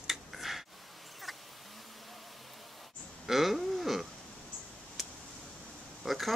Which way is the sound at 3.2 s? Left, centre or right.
Centre.